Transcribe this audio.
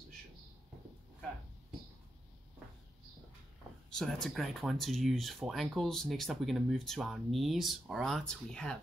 Position. Okay. So that's a great one to use for ankles. Next up, we're going to move to our knees. All right, we have